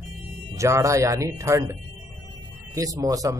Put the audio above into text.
जाड़ा यानी ठंड। किस मौसम?